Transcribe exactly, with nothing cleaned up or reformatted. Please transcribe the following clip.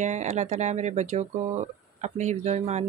अल्लाह ताला मेरे बच्चों को अपने हिफ्ज़ ईमान।